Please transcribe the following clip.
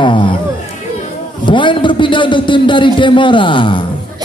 Poin berpindah untuk tim dari Demora.